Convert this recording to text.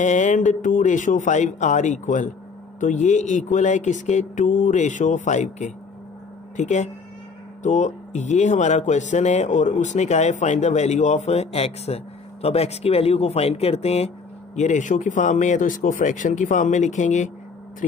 And 2:5 are equal, तो ये equal है किसके, 2:5 के, ठीक है। तो ये हमारा क्वेश्चन है और उसने कहा है find the value of x। तो अब x की वैल्यू को फाइंड करते हैं। ये रेशो की फॉर्म में है तो इसको फ्रैक्शन की फॉर्म में लिखेंगे।